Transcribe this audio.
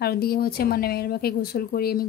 আর ওদিকে হচ্ছে মানে মেহেরবাকে গোসল করিয়ে আমি।